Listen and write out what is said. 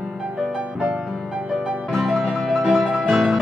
(no speech)